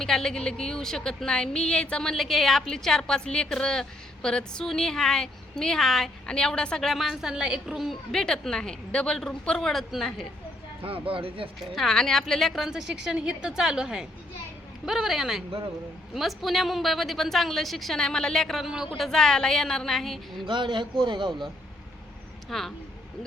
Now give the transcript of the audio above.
मी काय लगी लगी येऊ शकत नाही. मी यायचं म्हणलं की हे आपली चार पाच लेकरं, परत सुनी हाय, मी हाय, आणि एवढ्या सगळ्या माणसांना एक रूम भेटत नाही, डबल रूम परवडत नाही. हा, भाडे जास्त आहे. हा, आणि आपल्या लेकरांचं शिक्षण हित चालू आहे, बरोबर आहे का नाही? बरोबर आहे. मस्त पुण्या मुंबईमध्ये पण चांगलं शिक्षण आहे. मला लेकरांमुळे कुठं जायला येणार नाही. गाडी आहे कोरेगावला. हां.